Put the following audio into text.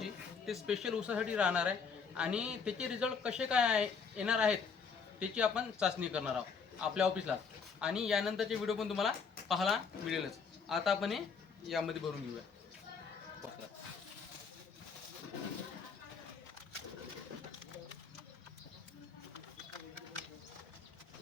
ते स्पेशल ऊसासाठी राहणार आहे आणि त्याचे रिझल्ट कसे काय आहे येणार आहेत त्याची आपण चाचणी करणार आहोत आपल्या ऑफिसला आणि यानंतरचे व्हिडिओ पण तुम्हाला पाहायला मिळेलच. आता आपण हे यामध्ये भरून घेऊया.